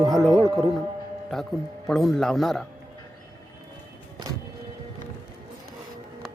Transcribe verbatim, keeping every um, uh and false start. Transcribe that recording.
हळहळ करून टाकून पळवून लावणारा.